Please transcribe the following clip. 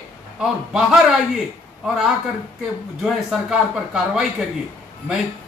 और बाहर आइए और आकर के जो है सरकार पर कार्रवाई करिए। मैं।